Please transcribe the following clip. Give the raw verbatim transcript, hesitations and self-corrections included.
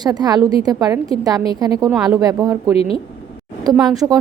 সাথে আলু দিতে পারেন, কিন্তু আমি এখানে কোনো আলু ব্যবহার করিনি। তো মাংস।